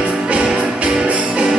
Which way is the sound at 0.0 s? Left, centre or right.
Centre.